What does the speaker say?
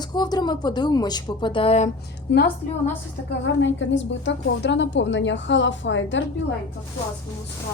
З ковдрами подивимося, що попадає. На столі у нас ось така гарненька незбита ковдра, наповнення халафайдер, біленька в класному.